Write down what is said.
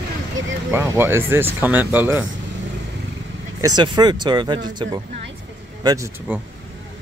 Wow, what is this? Comment below. It's a fruit or a vegetable? No, it's vegetable. Vegetable.